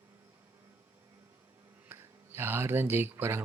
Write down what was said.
யார் தான் ஜெயிக்க போகிறாங்க?